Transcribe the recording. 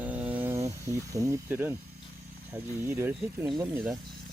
이 본잎들은 자기 일을 해주는 겁니다.